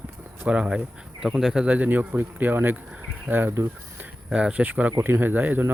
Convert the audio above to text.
করা হয়, তখন দেখা যায় যে নিয়োগ প্রক্রিয়া অনেক শেষ করা কঠিন হয়ে যায়। এজন্য।